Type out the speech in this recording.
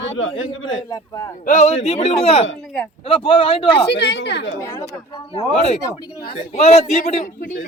ஏய், ஒரு தீப்பெட்டி கொடுங்க. எல்லாம் போய் வாங்கிட்டு வா. ஓடு. வா, வா, தீப்பெட்டி.